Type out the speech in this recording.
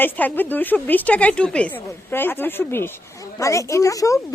Price থাকবে 220 টাকায় two piece, price 220, মানে 200।